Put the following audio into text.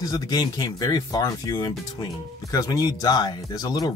Of the game came very far and few in between, because when you die, there's a little